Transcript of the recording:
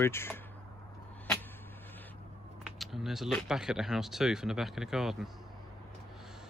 And there's a look back at the house too from the back of the garden.